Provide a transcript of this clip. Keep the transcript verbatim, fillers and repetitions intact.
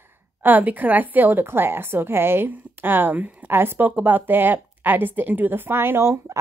Uh, because I failed a class, okay? Um, I spoke about that. I just didn't do the final.